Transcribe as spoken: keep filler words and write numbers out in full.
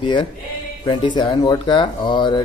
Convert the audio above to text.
Twenty seven what का और।